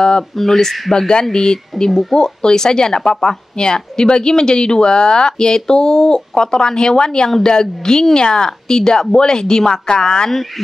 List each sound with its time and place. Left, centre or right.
0.6 s speech: centre